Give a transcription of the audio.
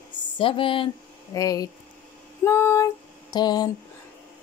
7, 8, 9, 10.